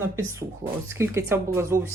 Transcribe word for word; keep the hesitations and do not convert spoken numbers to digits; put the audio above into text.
Підсухла, оскільки ця була зовсім.